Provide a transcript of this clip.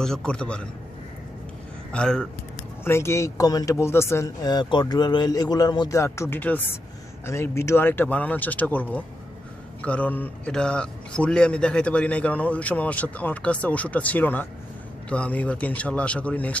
যোগাযোগ করতে পারেন। আর অনেকেই কমেন্টে বলতেছেন cod liver oil, এগুলোর মধ্যে আর একটু ডিটেলস আমি ভিডিও আরেকটা বানানোর চেষ্টা করব, কারণ এটা ফুললি আমি দেখাইতে পারি নাই, কারণ ওই সময় আমার কাছে ওষুধটা ছিল না। তো আমি এবার ইনশাল্লাহ আশা করি নেক্সট।